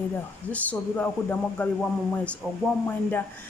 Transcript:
Zisuubirwa okuddamu okugabibwa mu mwezi ogw'omwenda.